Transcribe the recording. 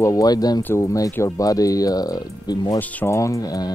Avoid them to make your body be more strong.